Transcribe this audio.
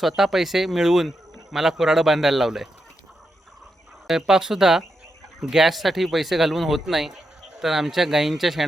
स्वतः पैसे मिळवून मला खुराडं बांधायला लावलं आहे. स्वयंपाकसुद्धा गॅससाठी पैसे घालवून होत नाही, तर आमच्या गायींच्या शेणा.